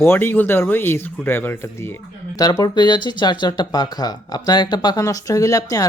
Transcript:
Body খুলতে পারবো এই স্ক্রুড্রাইভারটা দিয়ে। তারপর পেয়ে যাচ্ছি চারটা পাখা। আপনার একটা পাখা নষ্ট হয়ে গেলে আপনি আর